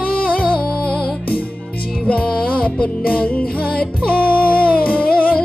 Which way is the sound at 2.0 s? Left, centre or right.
Left.